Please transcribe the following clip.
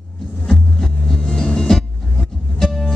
(no speech)